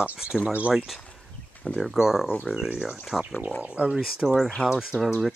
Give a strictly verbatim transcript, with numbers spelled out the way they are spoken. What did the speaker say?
To my right, and the Agora over the uh, top of the wall. A restored house of a rich